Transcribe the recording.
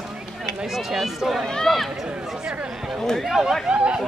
Nice chest.